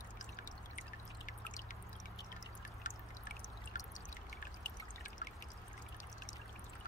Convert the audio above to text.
(no speech)